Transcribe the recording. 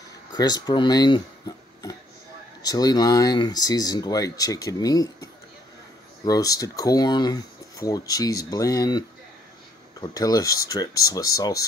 Crisp romaine, chili lime, seasoned white chicken meat, roasted corn, 4 cheese blend, tortilla strips with salsa.